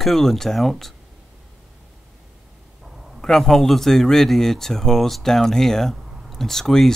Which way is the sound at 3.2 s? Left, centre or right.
Centre.